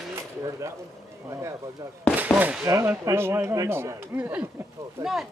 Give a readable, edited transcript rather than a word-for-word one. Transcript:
You heard of that one? I have, I've not. Oh, well, that's probably why I don't know. Next Saturday. None.